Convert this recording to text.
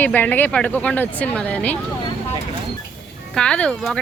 ఈ బెండకాయ పడుకోకుండా వచ్చింది మాదని కాదు.